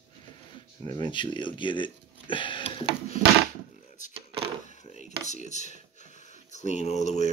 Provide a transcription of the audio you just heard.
And eventually you'll get it. And that's kind of, now you can see it's clean all the way.